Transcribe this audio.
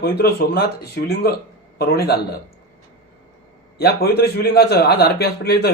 पवित्र सोमनाथ शिवलिंग परभणीत आणलं. या पवित्र शिवलिंगाचं आज RP hospital इथं.